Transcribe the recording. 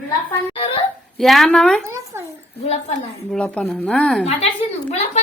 ಯಾನವ? ಗುಳಪ್ಪನ. ಬುಳಪ್ಪನ. ಮಾತಾಡ್ಸಿದ್ Gulappa.